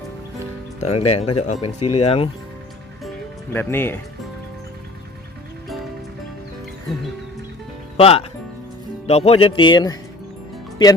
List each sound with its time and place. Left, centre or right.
0.8 s speech: left
3.5 s speech: centre
7.9 s speech: left